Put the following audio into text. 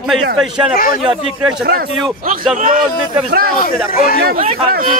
May His face shine upon you and be gracious unto you. The Lord lift up His countenance upon you and give.